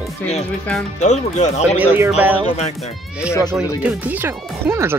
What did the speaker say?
Things we found. Those were good. I want to go back there. Struggling. Really good. Dude, these are corners are.